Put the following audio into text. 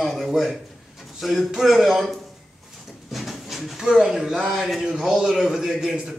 Other way. So you put it on, you put it on your line and you hold it over there against the